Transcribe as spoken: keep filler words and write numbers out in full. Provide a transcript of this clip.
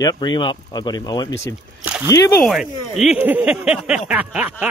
Yep, bring him up. I got him. I won't miss him. Yeah, boy! Yeah!